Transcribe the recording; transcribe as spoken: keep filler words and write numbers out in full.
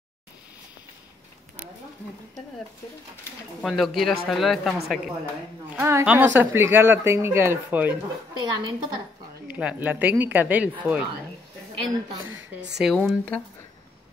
Cuando quieras hablar, estamos aquí. Ah, Vamos a explicar la técnica del foil. Pegamento para foil. La, la técnica del foil. Entonces. Se unta.